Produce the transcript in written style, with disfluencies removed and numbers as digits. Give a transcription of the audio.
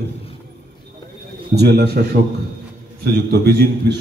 জেলা শাসক শ্রীযুক্ত বিজিন।